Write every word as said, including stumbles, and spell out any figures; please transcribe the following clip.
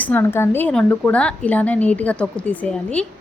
అనుకోండి, రెండు కూడా ఇలానే నీట్గా తొక్కు తీసేయాలి.